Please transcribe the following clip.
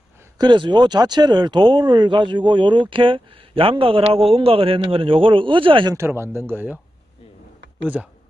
그래서 요 자체를 돌을 가지고 요렇게 양각을 하고 음각을 했는 거는 요거를 의자 형태로 만든 거예요. 의자.